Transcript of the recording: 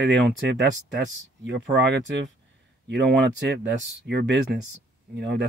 They don't tip. That's your prerogative. You don't want to tip. That's your business. You know,